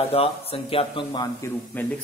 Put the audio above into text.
ज़्यादा संख्यात्मक मान के रूप में लिख।